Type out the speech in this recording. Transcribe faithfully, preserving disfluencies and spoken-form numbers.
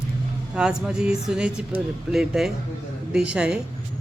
आज माझी ही सुनेची प्लेट आहे, डिश आहे.